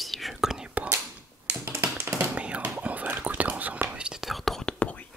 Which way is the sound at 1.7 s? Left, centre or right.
Right.